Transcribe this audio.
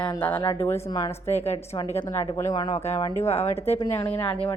എന്താ നല്ല അടിപൊളി മണ സ്പ്രേ ഒക്കെ അടിച്ച് വണ്ടിക്കകത്ത് നല്ല അടിപൊളി മണമൊക്കെ. വണ്ടി എടുത്തേ പിന്നെ ഞങ്ങളിങ്ങനെ ആദ്യമായിട്ട്.